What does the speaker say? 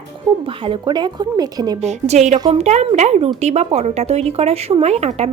খুব ভালো করে এখন মেখে নেব। যেই রকমটা আমরা রুটি বা পরোটা তৈরি করার সময় আটা।